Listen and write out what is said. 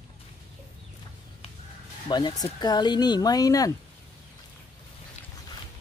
Banyak sekali nih mainan.